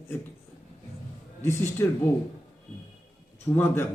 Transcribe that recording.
ডিসিস্টের বউ ঝুমা দেব।